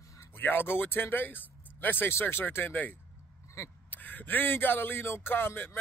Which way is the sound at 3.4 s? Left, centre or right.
Left.